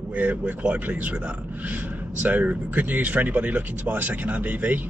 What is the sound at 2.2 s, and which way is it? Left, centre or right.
Speech, right.